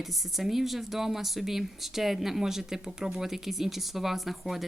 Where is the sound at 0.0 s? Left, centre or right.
Centre.